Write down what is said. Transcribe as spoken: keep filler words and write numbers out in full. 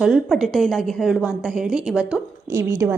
ಸ್ವಲ್ಪ ಡಿಟೇಲ್ ಆಗಿ ಹೇಳುವ ಅಂತ ಹೇಳಿ ಇವತ್ತು ಈ ವಿಡಿಯೋ.